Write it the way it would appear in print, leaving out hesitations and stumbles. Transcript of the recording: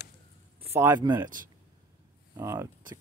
5 minutes to